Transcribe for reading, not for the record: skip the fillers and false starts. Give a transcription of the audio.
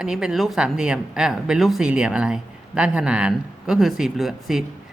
อันนี้เป็นรูปสามเหลี่ยมเป็นรูปสี่เหลี่ยมอะไร ด้านขนานก็คือสี่เหลี่ยมสี่